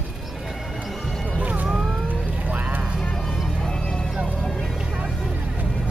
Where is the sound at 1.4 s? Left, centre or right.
Right.